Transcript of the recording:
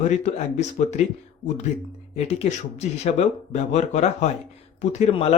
ব্যবহৃত একবীজপত্রী উদ্ভিদ। এটিকে সবজি হিসাবেও ব্যবহার করা হয়। পুঁথির মালা।